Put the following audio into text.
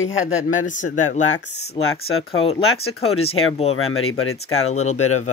We had that medicine, that Laxa Coat. Laxa Coat is hairball remedy, but it's got a little bit of